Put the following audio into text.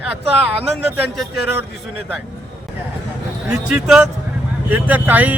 याचा आनंद त्यांच्या चेहऱ्यावर दिसून येत आहे. निश्चितच येत्या काही